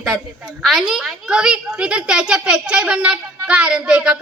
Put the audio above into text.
देतात. आणि कवी ते तर त्याच्यापेक्षाही भन्नाट, कारण ते एका.